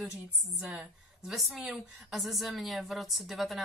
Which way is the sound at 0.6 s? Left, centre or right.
Centre.